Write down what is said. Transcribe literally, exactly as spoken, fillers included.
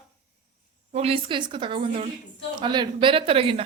ಹೋಗ್ಲಿ, ಇಸ್ಕೊ ಇಸ್ಕೊ, ತಗೊಬಂದವಳು. ಅಲ್ಲೇ ಇಡು, ಬೇರೆ ತರಗಿನ್ನ.